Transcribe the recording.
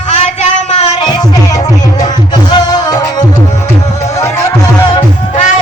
আজ আমার এসেছে না গো।